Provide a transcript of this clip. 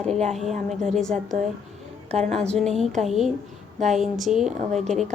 आलेले आहे. आम्ही घरी जातोय, कारण अजूनही काही गायींची वगैरे.